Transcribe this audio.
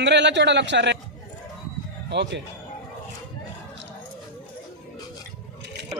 అందరూ ఇలా చూడాలి ఒకసారి. ఓకే.